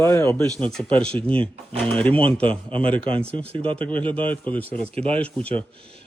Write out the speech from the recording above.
Обично це перші дні ремонту американців завжди так виглядають, коли все розкидаєш, куча.